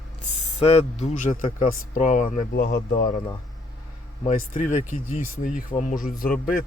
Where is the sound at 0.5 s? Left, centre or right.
Left.